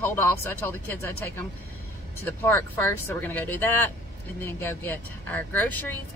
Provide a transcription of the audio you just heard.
Hold off, so I told the kids I'd take them to the park first, so we're gonna go do that and then go get our groceries.